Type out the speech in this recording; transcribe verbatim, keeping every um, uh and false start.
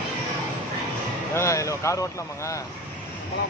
ஏங்க, இதில் கார் ஓட்டலாமாங்க?